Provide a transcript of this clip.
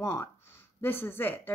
Want. This is it.